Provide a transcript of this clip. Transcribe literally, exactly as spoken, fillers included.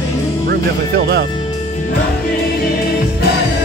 Room definitely filled up.